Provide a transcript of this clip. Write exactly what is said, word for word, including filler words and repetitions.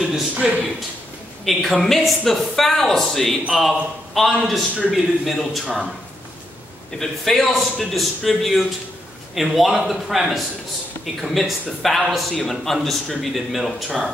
To distribute, it commits the fallacy of undistributed middle term. If it fails to distribute in one of the premises, it commits the fallacy of an undistributed middle term.